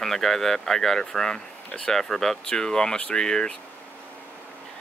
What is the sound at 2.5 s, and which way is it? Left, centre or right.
Speech, centre.